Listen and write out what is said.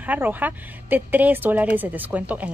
Roja de $3 de descuento en